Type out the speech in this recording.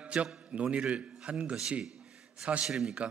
적 논의를 한 것이 사실입니까?